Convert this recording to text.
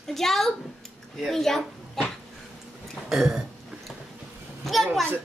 Joe? Yeah, Joe. Yeah. Good one.